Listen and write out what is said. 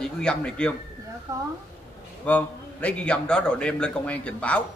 Chị có ghi âm này kia không? Dạ có. Vâng, lấy ghi âm đó rồi đem lên công an trình báo.